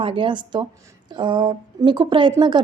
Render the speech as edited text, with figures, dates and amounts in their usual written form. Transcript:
मागे असतो. मी खूप प्रयत्न करते.